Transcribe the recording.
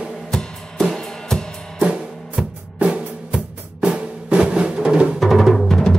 (no speech)